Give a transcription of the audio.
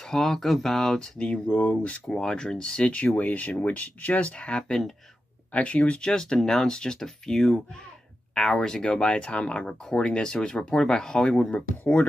Talk about the Rogue Squadron situation, which just happened. Actually, it was just announced just a few hours ago by the time I'm recording this. It was reported by Hollywood Reporter.